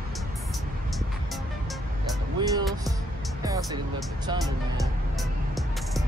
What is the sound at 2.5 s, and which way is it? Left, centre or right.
Music, centre.